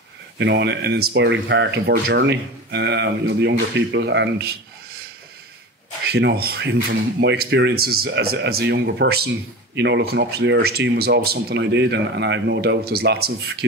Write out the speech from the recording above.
You know, an inspiring part of our journey, the younger people, and, you know, even from my experiences as a younger person, you know, looking up to the Irish team was always something I did, and I have no doubt there's lots of kids.